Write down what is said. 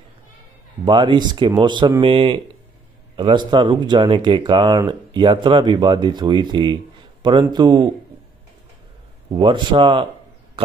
बारिश के मौसम में रास्ता रुक जाने के कारण यात्रा भी बाधित हुई थी, परंतु वर्षा।